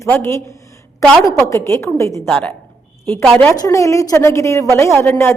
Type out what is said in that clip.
ಕಾಡು ಪಕ್ಕಕ್ಕೆ ಕೊಂಡೊಯ್ದಿದ್ದಾರೆ. ಈ ಕಾರ್ಯಾಚರಣೆಯಲ್ಲಿ ಚನ್ನಗಿರಿ ವಲಯ ಅರಣ್ಯ.